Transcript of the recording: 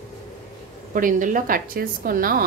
ఇప్పుడు ఇందులో కట్ చేసుకున్న